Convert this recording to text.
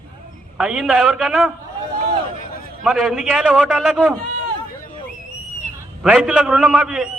అయ్యిందా ఎవరికన్నా? మరి ఎందుకు వేయాలి ఓటాళ్లకు? రైతులకు రుణమాఫీ.